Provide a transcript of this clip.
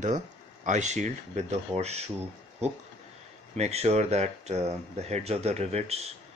The iShield with the horseshoe hook. Make sure that the heads of the rivets